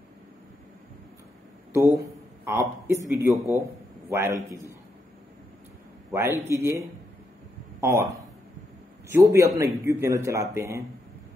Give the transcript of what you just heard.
तो आप इस वीडियो को वायरल कीजिए, वायरल कीजिए और जो भी अपना यूट्यूब चैनल चलाते हैं।